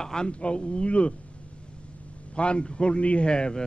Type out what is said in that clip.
Andre ude fra en kolonihave.